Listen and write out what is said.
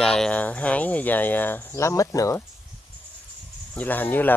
Hái vài lá mít nữa. Vậy là hình như là.